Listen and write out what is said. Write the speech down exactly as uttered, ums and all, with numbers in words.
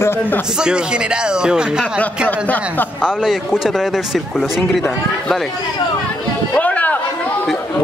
Soy degenerado. Qué bonito. Karol Dance. Habla y escucha a través del círculo, sin gritar. Dale. ¡Hola!